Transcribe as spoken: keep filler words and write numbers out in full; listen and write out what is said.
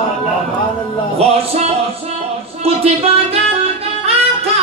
Ghaus Qutub.